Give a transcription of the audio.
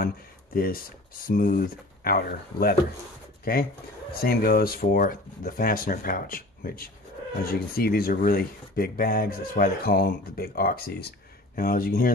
This smooth outer leather. Okay, same goes for the fastener pouch, which, as you can see, these are really big bags. That's why they call them the big Oxies. Now, as you can hear